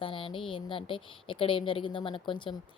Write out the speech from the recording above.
ఏంటంటే ఎక్కడ ఏం జరిగిందో మనకు కొంచెం.